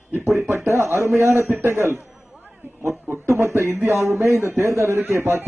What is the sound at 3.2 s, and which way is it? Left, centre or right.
A man's voice, right.